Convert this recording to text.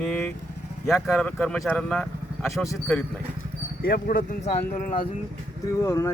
या कर्मचाऱ्यांना आश्वासित करीत नाही. यापुढं तुमचं आंदोलन अजून तीव्र होणार.